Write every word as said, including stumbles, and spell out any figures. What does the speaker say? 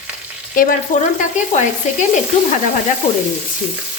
এবার ফোড়নটাকে কয়েক সেকেন্ড একটু ভাজা ভাজা করে নিচ্ছি।